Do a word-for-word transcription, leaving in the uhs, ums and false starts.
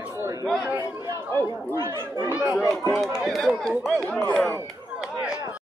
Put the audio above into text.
Oh, good throw, Cole. Good throw.